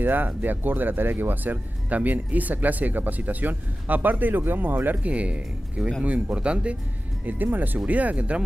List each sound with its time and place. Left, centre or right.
0.0 s speech: right
5.1 s speech: right
7.5 s speech: right